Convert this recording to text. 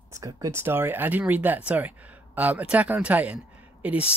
It's got good story. I didn't read that, sorry. Attack on Titan. It is